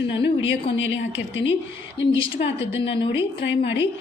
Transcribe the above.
ನಾನು ವಿಡಿಯೋ ಕೊನೆಯಲ್ಲಿ ಹಾಕಿರ್ತೀನಿ. ನಿಮ್ಗೆ ಇಷ್ಟವಾದದ್ದನ್ನು ನೋಡಿ ಟ್ರೈ ಮಾಡಿ.